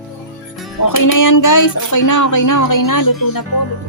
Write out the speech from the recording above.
Okay na yan, guys. Okay na, okay na, okay na. Luto na po. Luto.